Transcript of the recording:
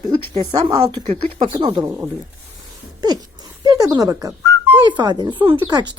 3 desem 6 kök 3, bakın o da oluyor. Peki bir de buna bakalım. Bu ifadenin sonucu kaçtır?